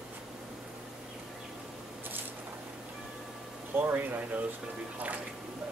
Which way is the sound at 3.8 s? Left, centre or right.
Right.